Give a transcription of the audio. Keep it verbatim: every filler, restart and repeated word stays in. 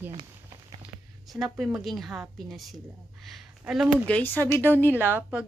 Yan. Sana po'y maging happy na sila. Alam mo guys, sabi daw nila, pag